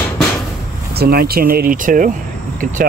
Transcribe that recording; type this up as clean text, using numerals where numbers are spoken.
It's a 1982. You can tell.